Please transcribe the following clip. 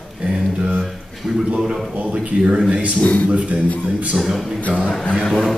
And we would load up all the gear, and Ace wouldn't lift anything, so help me God, I had on a